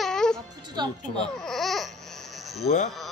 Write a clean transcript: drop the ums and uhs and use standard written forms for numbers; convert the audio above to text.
아프지도 않구만. 뭐야?